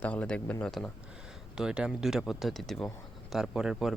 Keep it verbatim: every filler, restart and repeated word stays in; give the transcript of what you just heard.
তাহলে দেখবেন, নয়তো না। তো এটা আমি দুইটা পদ্ধতি দিব। তারপরের পর।